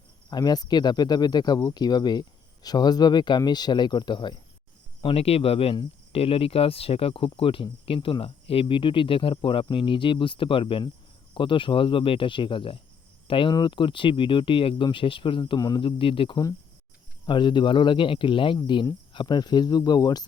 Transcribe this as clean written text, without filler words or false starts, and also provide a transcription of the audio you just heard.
আমি আজকে ধাপে ধাপে দেখাবো কিভাবে সহজভাবে কামিজ সেলাই করতে হয়। অনেকেই ভাবেন টেলারি কাজ শেখা খুব কঠিন, কিন্তু না, এই ভিডিওটি দেখার পর আপনি নিজেই বুঝতে পারবেন কত সহজভাবে এটা শেখা যায়। তাই অনুরোধ করছি ভিডিওটি একদম শেষ পর্যন্ত মনোযোগ দিয়ে দেখুন। আর যদি ভালো লাগে একটি লাইক দিন, আপনার ফেসবুক বা হোয়াটসঅ্যাপ।